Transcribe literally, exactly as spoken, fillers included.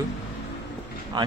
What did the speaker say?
आणि.